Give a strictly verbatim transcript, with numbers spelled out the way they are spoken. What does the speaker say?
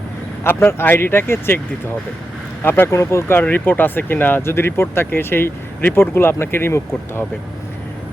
আপনার আইডিটাকে চেক দিতে হবে, আপনার কোনো প্রকার রিপোর্ট আছে কি না। যদি রিপোর্ট থাকে সেই রিপোর্টগুলো আপনাকে রিমুভ করতে হবে।